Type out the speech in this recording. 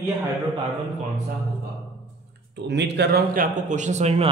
ये हाइड्रोकार्बन कौन सा होगा। तो उम्मीद कर रहा हूं कि आपको क्वेश्चन समझ में।